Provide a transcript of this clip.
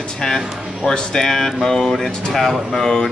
Tent or stand mode into tablet mode.